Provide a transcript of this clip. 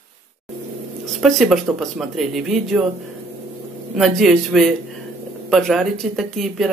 Спасибо, что посмотрели видео. Надеюсь, вы пожарите такие пироги.